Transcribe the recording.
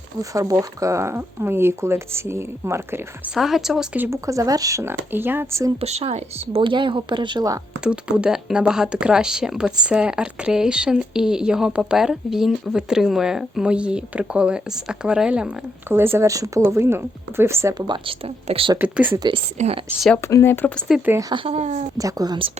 Вифарбовка моєї колекції маркерів. Сага цього скетчбука завершена, і я цим пишаюсь, бо я його пережила. Тут буде набагато краще, бо це Art Creation і його папер, він витримує мої приколи з акварелями. Коли я завершу половину, ви все побачите. Так що підписуйтесь, щоб не пропустити. Ха-ха. Дякую вам за